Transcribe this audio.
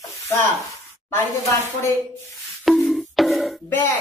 Sir, বাড়িতে বাস করে ব্যাঙ।